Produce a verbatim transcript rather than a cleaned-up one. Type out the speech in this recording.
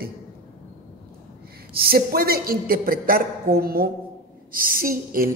Se puede interpretar como si el